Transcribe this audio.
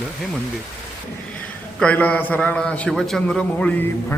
हे मंदिर. कैलास राणा शिवचंद्र मोळी.